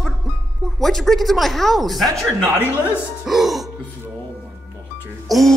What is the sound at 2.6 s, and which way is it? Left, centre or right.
Speech, left.